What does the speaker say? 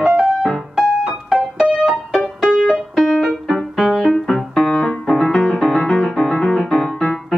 (no speech)